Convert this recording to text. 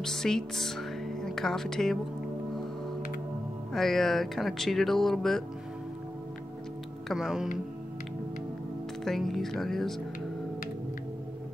Seats and a coffee table. I kind of cheated a little bit. Got my own thing, he's got his.